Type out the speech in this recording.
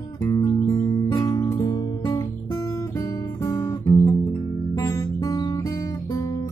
(no speech)